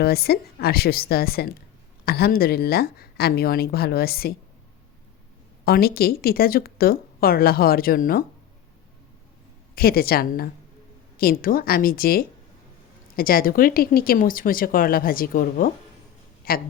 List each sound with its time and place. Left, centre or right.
0.0 s speech: left
5.6 s speech: left
9.7 s speech: left